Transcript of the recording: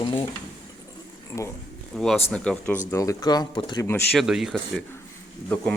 Тому, бо власник авто здалека, потрібно ще доїхати до.